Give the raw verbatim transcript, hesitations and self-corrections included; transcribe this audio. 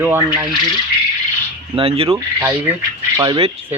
One nine zero nine zero five eight five eight.